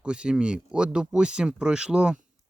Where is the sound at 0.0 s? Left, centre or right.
Right.